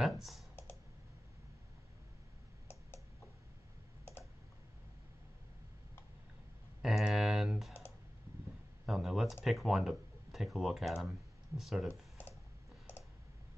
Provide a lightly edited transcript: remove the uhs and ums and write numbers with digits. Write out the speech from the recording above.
And I don't know, let's pick one to take a look at. I'm sort of